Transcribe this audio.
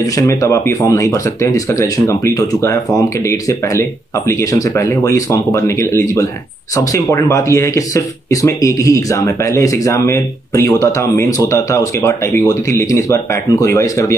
Graduation में, तब आप ये फॉर्म नहीं भर सकते हैं। जिसका ग्रेजुएशन कंप्लीट हो चुका है फॉर्म के डेट से पहले, एप्लीकेशन से पहले, वही इस फॉर्म को भरने के लिए एलिजिबल है। सबसे इंपॉर्टेंट बात यह है कि सिर्फ इसमें एक ही एग्जाम है। पहले इस एग्जाम में प्री होता था, मेंस होता था, उसके बाद टाइपिंग होती थी, लेकिन इस बार पैटर्न को रिवाइज कर दिया।